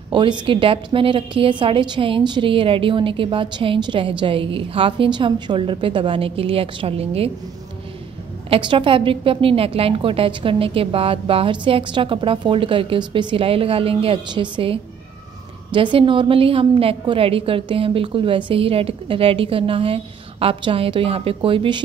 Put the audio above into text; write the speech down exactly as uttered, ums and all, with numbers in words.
और इसकी डेप्थ मैंने रखी है साढ़े छः इंच। ये रेडी होने के बाद छः इंच रह जाएगी। हाफ इंच हम शोल्डर पे दबाने के लिए एक्स्ट्रा लेंगे। एक्स्ट्रा फैब्रिक पे अपनी नेकलाइन को अटैच करने के बाद बाहर से एक्स्ट्रा कपड़ा फोल्ड करके उस पर सिलाई लगा लेंगे अच्छे से। जैसे नॉर्मली हम नेक को रेडी करते हैं बिल्कुल वैसे ही रेडी करना है। आप चाहें तो यहाँ पे कोई भी।